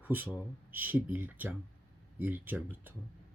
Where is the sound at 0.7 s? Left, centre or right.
Centre.